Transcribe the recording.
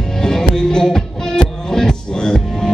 And there ain't no promised land.